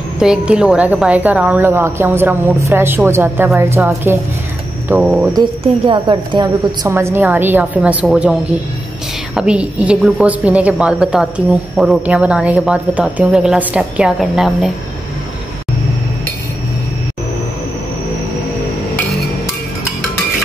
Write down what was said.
तो एक दिल हो रहा है कि बाहर का राउंड लगा के आऊँ, ज़रा मूड फ्रेश हो जाता है बाहर जाके। तो देखते हैं क्या करते हैं, अभी कुछ समझ नहीं आ रही, या फिर मैं सो जाऊँगी। अभी ये ग्लूकोज़ पीने के बाद बताती हूँ और रोटियाँ बनाने के बाद बताती हूँ कि अगला स्टेप क्या करना है हमने।